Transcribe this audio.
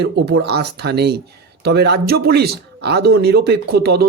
ওপর আস্থা নেই। তবে রাজ্য পুলিশ আদৌ নিরপেক্ষ তদন্ত।